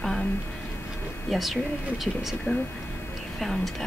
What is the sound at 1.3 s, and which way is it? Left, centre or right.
Speech, centre.